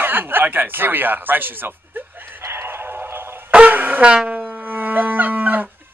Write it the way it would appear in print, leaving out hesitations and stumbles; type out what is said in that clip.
Okay, so Kiwi artist. Brace yourself.